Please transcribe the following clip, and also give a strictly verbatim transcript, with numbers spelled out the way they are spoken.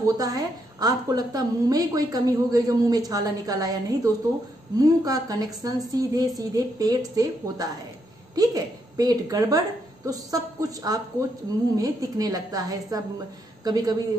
होता है। आपको लगता है मुंह में ही कोई कमी हो गई जो मुंह में छाला निकल आया, नहीं दोस्तों, मुंह का कनेक्शन सीधे सीधे पेट से होता है। ठीक है, पेट गड़बड़ तो सब कुछ आपको मुंह में दिखने लगता है। सब कभी कभी।